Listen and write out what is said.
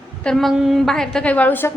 तर मग बाहेर तर काही वाळू शकत.